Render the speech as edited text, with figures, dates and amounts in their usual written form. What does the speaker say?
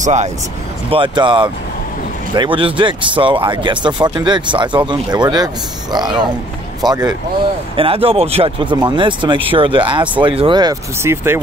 Sides. But they were just dicks, so I guess they're fucking dicks. I told them they were dicks. I don't, fuck it. And I double checked with them on this to make sure that I asked the ladies over there to see if they